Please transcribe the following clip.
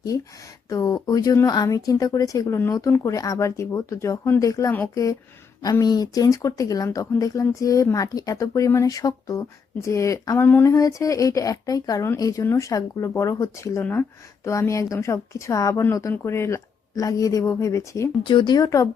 কি। তো ওই জন্য আমি চিন্তা করেছি এগুলো নতুন করে আবার দিব। তো যখন দেখলাম ওকে আমি চেঞ্জ করতে গেলাম, তখন দেখলাম যে মাটি এত পরিমাণে শক্ত যে আমার মনে হয়েছে এইটা একটাই কারণ, এই জন্য শাকগুলো বড় হচ্ছিল না। তো আমি একদম সব কিছু আবার নতুন করে লাগিয়ে দেবো ভেবেছি। যদিও টব।